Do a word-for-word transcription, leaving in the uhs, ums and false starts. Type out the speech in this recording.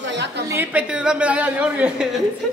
Lipe tiene una medalla de oro.